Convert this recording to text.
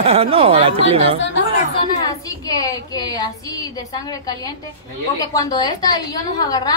No, la chiquilina. Son las personas así que así de sangre caliente, porque cuando esta y yo nos agarramos.